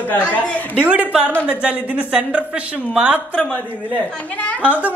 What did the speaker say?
Duty പറഞ്ഞെന്ന് വെച്ചാൽ ഇതിന് സെന്റർ ഫ്രഷ് മാത്രം മതി അല്ലേ? അത്.